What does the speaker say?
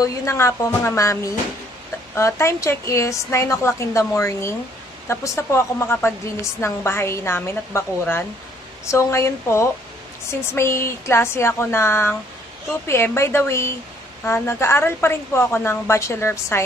So, yun na nga po mga mami. Time check is 9 o'clock in the morning. Tapos na po ako makapaglinis ng bahay namin at bakuran. So, ngayon po, since may klase ako ng 2 p.m., by the way, nag-aaral pa rin po ako ng Bachelor of Science.